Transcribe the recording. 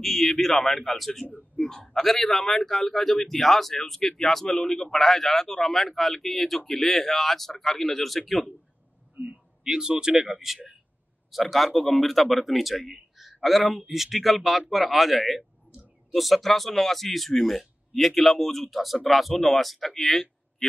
कि ये भी रामायण काल से जुड़े। अगर ये रामायण काल का जब इतिहास है, उसके इतिहास में लोनी को पढ़ाया जा रहा है, तो रामायण काल के ये जो किले हैं आज सरकार की नजर से क्यों दूर है? ये सोचने का विषय है। सरकार को गंभीरता बरतनी चाहिए। अगर हम हिस्ट्रिकल बात पर आ जाए तो 1789 ईस्वी में ये किला मौजूद था। 1789 तक ये।